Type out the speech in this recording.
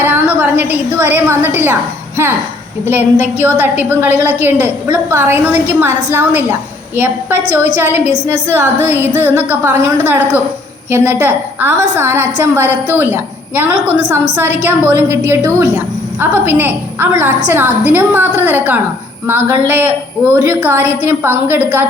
വരാമെന്ന് പറഞ്ഞിട്ട് ഇതുവരെ വന്നിട്ടില്ല. ഇതിലെന്തൊക്കെയോ തട്ടിപ്പും കളികളൊക്കെ ഉണ്ട്. ഇവള് പറയുന്നത് എനിക്ക് മനസ്സിലാവുന്നില്ല. എപ്പം ചോദിച്ചാലും ബിസിനസ് അത് ഇത് എന്നൊക്കെ പറഞ്ഞുകൊണ്ട് നടക്കും. എന്നിട്ട് അവസാനം അച്ഛൻ വരത്തുമില്ല, ഞങ്ങൾക്കൊന്ന് സംസാരിക്കാൻ പോലും കിട്ടിയിട്ടുമില്ല. അപ്പൊ പിന്നെ അവൾ അച്ഛൻ അതിനും മാത്രം തിരക്കാണോ? മകളെ ഒരു കാര്യത്തിനും പങ്കെടുക്കാൻ.